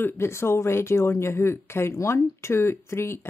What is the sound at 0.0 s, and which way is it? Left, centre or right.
Speech, left.